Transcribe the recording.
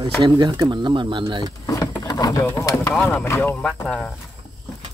Xem cái mình nó mình rồi. Trong vườn của mình có là mình vô mình bắt là.